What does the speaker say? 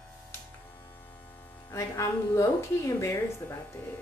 Like, I'm low-key embarrassed about that.